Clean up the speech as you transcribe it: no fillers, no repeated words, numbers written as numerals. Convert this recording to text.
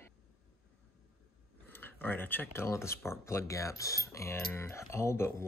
All right, I checked all of the spark plug gaps and all but